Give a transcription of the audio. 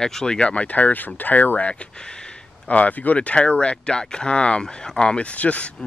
Actually got my tires from Tire Rack. If you go to TireRack.com, it's just